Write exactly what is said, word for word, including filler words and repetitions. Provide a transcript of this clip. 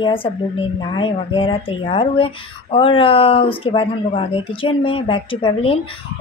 सब लोग ने नहाए वगैरह, तैयार हुए और उसके बाद हम लोग आ गए किचन में, back to pavilion.